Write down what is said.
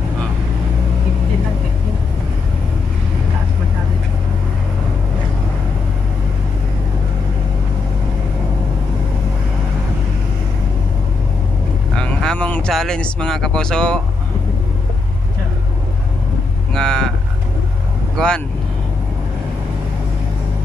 Oh. 15 lang, 15. Taas masyado. Ang among challenge mga kapuso nga kuan.